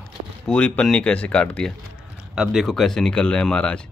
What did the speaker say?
पूरी पन्नी कैसे काट दिया। अब देखो कैसे निकल रहे हैं महाराज।